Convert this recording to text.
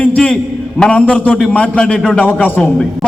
మనందరితోటి మాట్లాడేటువంటి అవకాశం ఉంది.